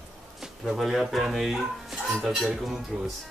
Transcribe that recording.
Pra valer a pena aí, quinta-feira que eu não trouxe.